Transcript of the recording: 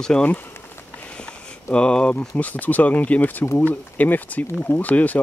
An. Muss dazu sagen, die MFCU-Hose ist ja